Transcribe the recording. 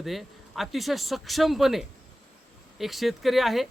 अतिशय सक्षमपणे एक शेतकरी आहे.